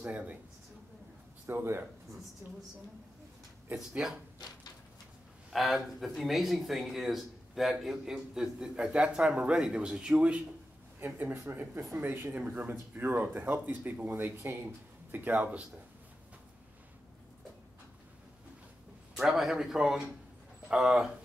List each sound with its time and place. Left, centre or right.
0.0 s speech: right
1.5 s speech: right
3.7 s speech: centre
5.5 s speech: centre
11.0 s speech: right
19.1 s a man's voice: centre